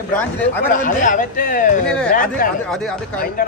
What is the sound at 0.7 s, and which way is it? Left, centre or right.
A man's voice, left.